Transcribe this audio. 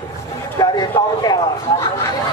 Dari tongkel.